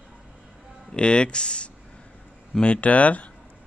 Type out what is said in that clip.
X metre.